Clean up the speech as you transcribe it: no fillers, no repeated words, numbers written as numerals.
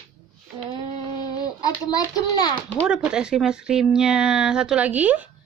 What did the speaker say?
Macem-macem nah. Oh, dapat es krim-es krimnya. Satu lagi?